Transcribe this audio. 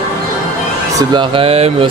C'est de la REM,